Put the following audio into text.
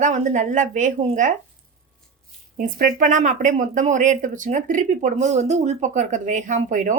தான் வந்து நல்லா வேகுங்க. நீங்கள் ஸ்ப்ரெட் பண்ணாமல் அப்படியே மொத்தமாக ஒரே எடுத்து வச்சுங்கன்னா திருப்பி போடும்போது வந்து உள் பக்கம் இருக்கிறது வேகாமல் போயிடும்.